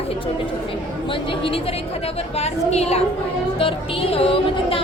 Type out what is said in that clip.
आहेत छोटे छोटे. म्हणजे हिने जर एखाद्यावर वार केला तर ती म्हणजे त्या.